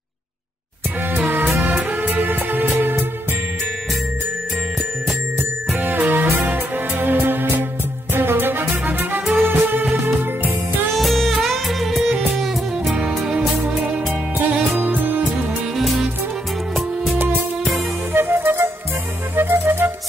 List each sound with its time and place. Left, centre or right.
1.2 s music: right
5.8 s music: right
7.2 s music: right
8.1 s music: right
11.0 s music: centre
14.7 s music: right
15.8 s music: centre
18.1 s music: right